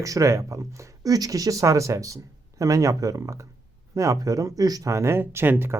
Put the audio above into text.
Şuraya yapalım. 3 kişi sarı sevsin. Hemen yapıyorum bakın. Ne yapıyorum? 3 tane çentik.